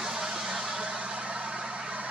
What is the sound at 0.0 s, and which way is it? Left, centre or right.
Vehicle, centre.